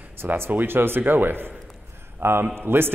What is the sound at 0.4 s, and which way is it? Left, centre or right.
A man's voice, right.